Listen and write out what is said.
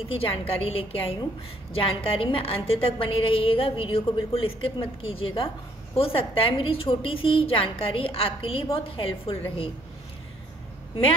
सी जानकारी लेके आई हूँ। जानकारी में अंत तक बने रहिएगा, वीडियो को बिल्कुल स्किप मत कीजिएगा। हो सकता है मेरी छोटी सी जानकारी आपके लिए बहुत हेल्पफुल रहे। मैं